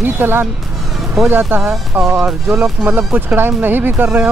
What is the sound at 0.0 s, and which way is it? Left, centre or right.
Speech, right.